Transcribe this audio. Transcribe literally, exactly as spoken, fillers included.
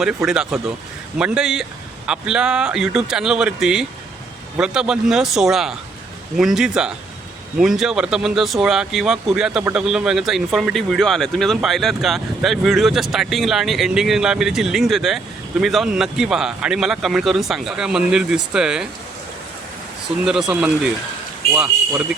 पुढे दाखवतो. मंडळी, आपल्या यूट्यूब चॅनलवरती व्रतबंध सोहळा मुंजीचा, मुंज व्रतबंध सोहळा किंवा कुर्यात पटकुलमचा इन्फॉर्मेटिव्ह व्हिडिओ आला आहे. तुम्ही अजून पाहिलात का? त्या व्हिडिओच्या स्टार्टिंगला आणि एंडिंगला मी त्याची लिंक देत आहे, तुम्ही जाऊन नक्की पहा आणि मला कमेंट करून सांगा. काय मंदिर दिसतंय, सुंदर असं मंदिर. वा, वरती.